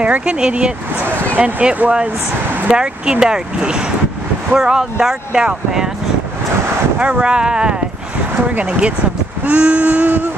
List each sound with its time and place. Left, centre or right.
0.2 s wail: right
2.7 s speech: centre
7.0 s speech: right
8.5 s wail: right